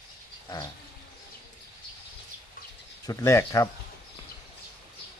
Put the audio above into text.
ชุดแรกครับ